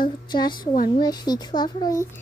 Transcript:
Just one wish, he cleverly.